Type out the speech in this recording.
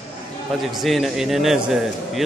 هذيك زينة أين نازل.